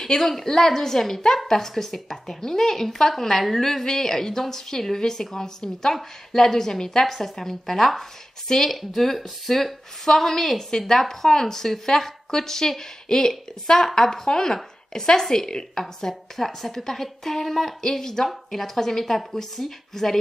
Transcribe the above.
Et donc la deuxième étape, parce que c'est pas terminé, une fois qu'on a levé, identifié et levé ces croyances limitantes, la deuxième étape, ça se termine pas là, c'est de se former, c'est d'apprendre, se faire coacher. Et ça, apprendre, ça c'est, alors ça peut paraître tellement évident. Et la troisième étape aussi, vous allez